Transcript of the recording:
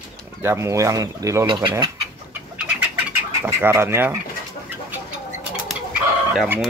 Jamu yang diloloskan ya. Takarannya jamu.